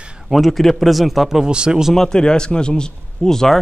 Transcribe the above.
Onde eu queria apresentar para você os materiais que nós vamos usar.